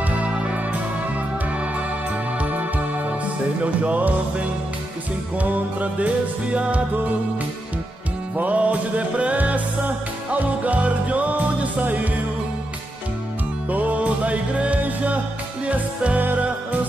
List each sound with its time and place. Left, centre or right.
0.2 s music: right
3.6 s music: right
5.4 s music: right
8.4 s music: right
13.7 s music: right
16.2 s music: right